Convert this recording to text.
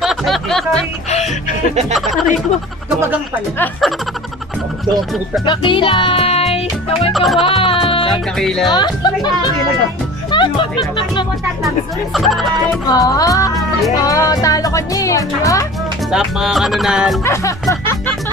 Sorry. Aray ko. Kapagang pala. Kakilay! Kaway-kaway! Kakilay. Kalimutan mag-subscribe. Talo ka niya eh. Ha? Stop mga kanunal.